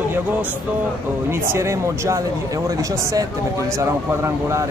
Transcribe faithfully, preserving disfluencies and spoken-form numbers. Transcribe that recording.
Di agosto inizieremo già alle ore diciassette perché vi sarà un quadrangolare.